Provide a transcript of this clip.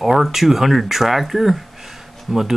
R200 tractor. I'm going to do